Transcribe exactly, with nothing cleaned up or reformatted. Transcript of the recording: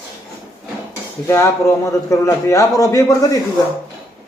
तिथे अपूर्वा मदत करू लागते. अपूर्वा, पेपर कधी आहे तुझा?